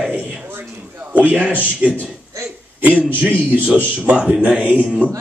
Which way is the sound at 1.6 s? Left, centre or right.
Right.